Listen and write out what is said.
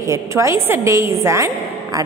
Here twice a day is an